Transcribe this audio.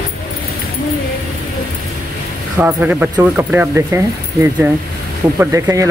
ख़ास करके बच्चों के कपड़े आप देखें, ये जो हैं ऊपर देखें, ये।